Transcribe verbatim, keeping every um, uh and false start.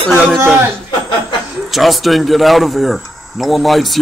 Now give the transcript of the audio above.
See anything. Justin, get out of here. No one likes you.